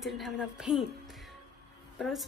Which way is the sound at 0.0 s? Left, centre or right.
Centre.